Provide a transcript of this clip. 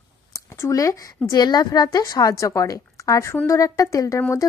চুলে জেল্লা ফেরাতে সাহায্য করে আর সুন্দর একটা তেলটার মধ্যে।